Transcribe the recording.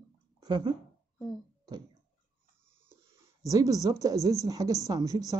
فاهمه؟ طيب زي بالظبط ازايز الحاجة الساعة، مش انت.